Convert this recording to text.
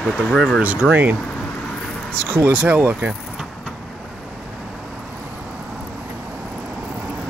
But the river is green. It's cool as hell looking.